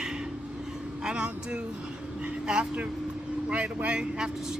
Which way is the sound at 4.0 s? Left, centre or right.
Centre.